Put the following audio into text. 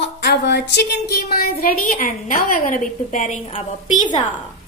Our chicken keema is ready and now we're going to be preparing our pizza.